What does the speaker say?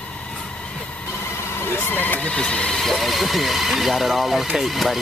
Look at this nigga. You got it all on tape, buddy.